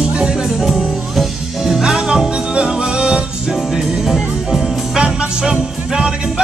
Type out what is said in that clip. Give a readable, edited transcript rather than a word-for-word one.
And I thought this love was ending. Find myself drowning in.